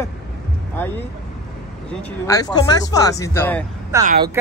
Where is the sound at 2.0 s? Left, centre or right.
Centre.